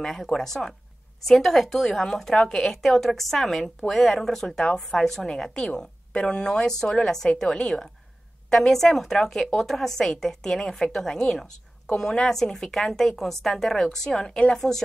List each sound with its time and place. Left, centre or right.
0.0 s a woman's voice: centre